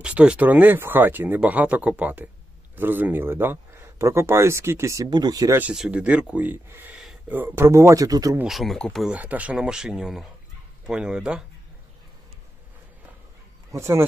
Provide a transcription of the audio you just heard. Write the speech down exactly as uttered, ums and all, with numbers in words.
З тої сторони в хаті небагато копати. Зрозуміли, да? Прокопаю скількись і буду хірячити сюди дирку і е, пробивати ту трубу, що ми купили. Та, що на машині воно. Поняли, да? Оце на.